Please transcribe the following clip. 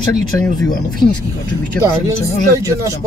Przeliczeniu z juanów chińskich oczywiście. Tak, więc dojdzie nasz